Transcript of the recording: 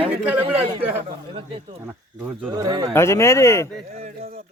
ধৈর্য ধরে না। ওই যে মেহেদি।